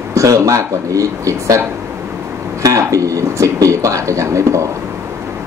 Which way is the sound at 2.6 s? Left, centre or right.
Right.